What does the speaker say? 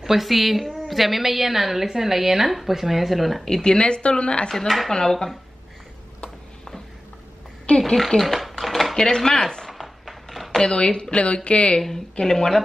Pues sí, si a mí me llenan, a Alexa la llenan, pues imagínense Luna. Y tiene esto Luna haciéndose con la boca. ¿Qué? ¿Quieres más? Le doy que le muerda.